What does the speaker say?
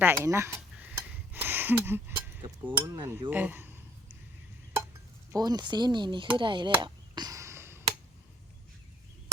ได้นะ กระปูนนั่นอยู่ เออ ปูนสีนี่นี่คือได้แล้ว